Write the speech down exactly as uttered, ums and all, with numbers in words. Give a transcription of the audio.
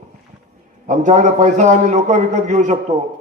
आमच्याकडे पैसा, आम्ही लोक विकत घेऊ शकतो.